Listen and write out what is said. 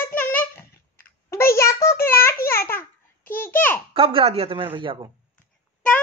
तुमने भैया को गिरा दिया था, ठीक है? कब गिरा दिया था मैंने भैया को? तब।